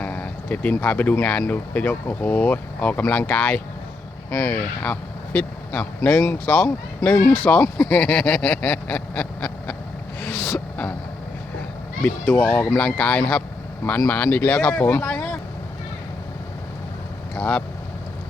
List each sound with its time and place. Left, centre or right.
0.0 s a sound: centre
1.2 s speech: centre; by 7.3 s left
7.8 s speech: centre
10.2 s a sound: left
12.0 s speech: left
17.3 s speech: centre